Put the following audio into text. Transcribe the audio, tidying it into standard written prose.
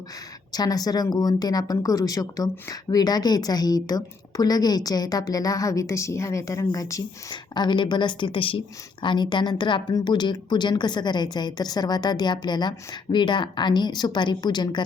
छान असं रंगवून ते आपण करू शकतो. विडा घ्यायचा आहे इथं, फुलं घ्यायची आहेत आपल्याला हवी तशी, हव्या त्या रंगाची अवेलेबल असतील तशी. आणि त्यानंतर आपण पूजन कसं करायचं आहे, तर सर्वात आधी आपल्याला विडा आणि सुपारी पूजन.